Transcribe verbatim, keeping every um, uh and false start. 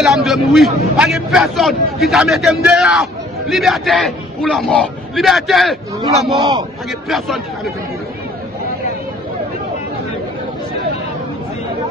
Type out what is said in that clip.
La m dwe mouri, pa gen pèsòn ki ka mete m deyò. Libète ou lanmò, libète ou lanmò, pa gen pèsòn ki ka mete m deyò.